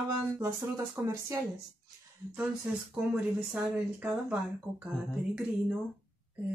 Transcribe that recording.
Las rutas comerciales. Entonces, cómo revisar cada barco, cada peregrino.